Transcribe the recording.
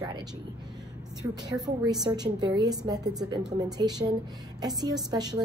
Strategy. Through careful research and various methods of implementation, SEO specialists